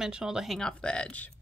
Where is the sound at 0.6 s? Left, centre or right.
Centre.